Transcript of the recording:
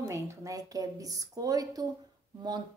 Momento, né? Que é biscoito